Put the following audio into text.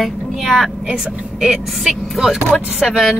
Yeah, it's 6, well, it's 6:45.